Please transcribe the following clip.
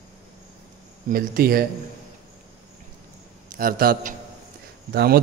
मिलती है, अर्थात दामोदर।